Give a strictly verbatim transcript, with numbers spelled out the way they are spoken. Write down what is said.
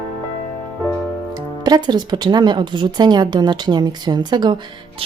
Pracę rozpoczynamy od wrzucenia do naczynia miksującego.